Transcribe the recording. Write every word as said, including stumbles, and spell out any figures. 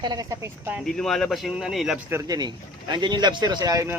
Talaga sa pispan. Hindi lumalabas yung ano eh, lobster dyan eh. Nandiyan yung lobster sa ilalim ng